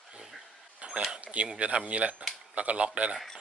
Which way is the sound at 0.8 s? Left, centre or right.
Right.